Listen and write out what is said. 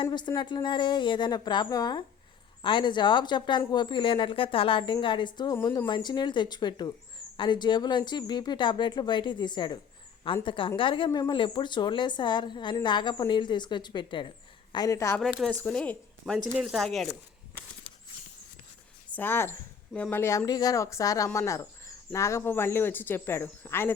కనిపిస్తున్నట్లున్నారే, ఏదైనా ప్రాబ్లమా? ఆయన జవాబు చెప్పడానికి ఓపిక లేనట్లుగా తల అడ్డంగా ఆడిస్తూ ముందు మంచినీళ్ళు తెచ్చిపెట్టు అని జేబులోంచి బీపీ టాబ్లెట్లు బయటికి తీశాడు. అంత కంగారుగా మిమ్మల్ని ఎప్పుడు చూడలేదు సార్ అని నాగప్ప నీళ్లు తీసుకొచ్చి పెట్టాడు. ఆయన టాబ్లెట్ వేసుకుని మంచినీళ్ళు తాగాడు. సార్, మిమ్మల్ని ఎండీ గారు ఒకసారి రమ్మన్నారు, నాగప్ప మళ్ళీ వచ్చి చెప్పాడు. ఆయన.